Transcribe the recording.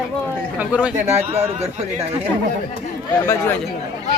અંકુરભાઈ. નાચવાળું ગરબો લઈને. આ બાજુ આવજે.